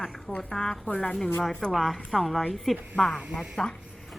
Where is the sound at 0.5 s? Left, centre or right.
Centre.